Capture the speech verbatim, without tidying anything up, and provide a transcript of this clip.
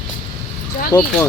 Popcorn.